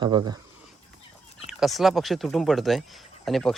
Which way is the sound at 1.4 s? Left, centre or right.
Centre.